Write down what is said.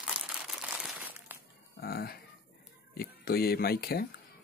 एक तो ये माइक है।